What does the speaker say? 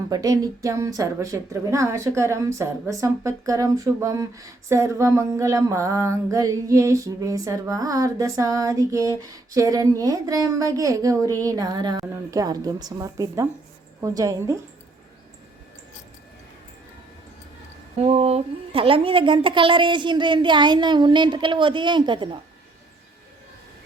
పటే నిత్యం సర్వశత్రు వినాశకరం సర్వసంపత్కరం శుభం సర్వమంగళ మాంగళ్యే శివే సర్వార్థ సాధికే శరణ్యే త్ర్యంబకే గౌరీ నారాయణునికి అర్ఘ్యం సమర్పిద్దాం. పూజ అయింది. ఓ తల మీద గంత కలర్ వేసిండ్రేంది? ఆయన ఉన్న ఎంట్రుకలు పోతే ఏం కథను.